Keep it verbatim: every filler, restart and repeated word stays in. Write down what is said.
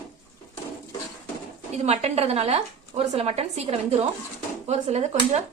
இது மட்டன்றதுனால ஒரு சில மட்டன் சீக்கிரம் வெந்துடும், ஒரு சிலது கொஞ்சம்.